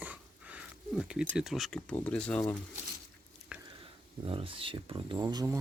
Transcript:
На квіти трошки пообрізала. Зараз ще продовжимо.